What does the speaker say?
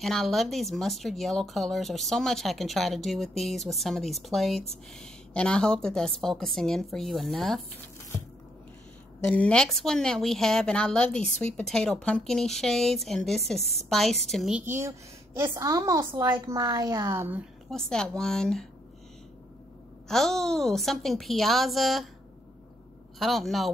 And I love these mustard yellow colors. There's so much I can try to do with these, with some of these plates. And I hope that that's focusing in for you enough. The next one that we have, and I love these sweet potato pumpkin-y shades, and this is Spice to Meet You. It's almost like my, what's that one? Oh, something Piazza. I don't know.